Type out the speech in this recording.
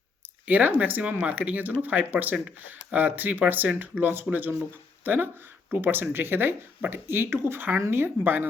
এরা ম্যাক্সিমাম মার্কেটিংয়ের জন্য 5%, 3% লঞ্চ পুলের জন্য, তাই না, 2% রেখে দেয়। বাট এইটুকু ফান্ড নিয়ে বাইন্যান্স।